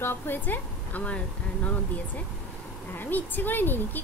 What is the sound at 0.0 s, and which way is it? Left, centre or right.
A woman's voice, left.